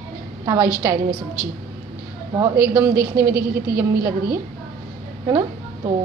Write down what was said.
Dhaba style में सब्जी। बहुत एकदम देखने में देखिए कितनी यम्मी लग रही है, है ना। तो।